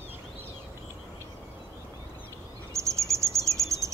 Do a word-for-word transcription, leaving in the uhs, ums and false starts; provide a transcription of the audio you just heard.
(no speech)